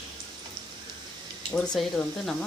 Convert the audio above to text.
ஒரு சைடு வந்து நம்ம.